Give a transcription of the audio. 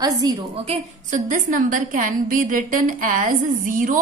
a 0. Okay, so this number can be written as 0.